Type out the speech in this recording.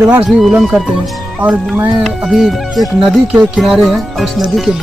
परिवार भी उलन करते हैं। और मैं अभी एक नदी के किनारे है और उस नदी के।